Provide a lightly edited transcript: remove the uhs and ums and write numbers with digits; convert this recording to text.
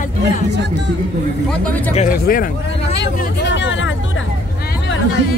Que se subieran. Que le tienen miedo a las alturas.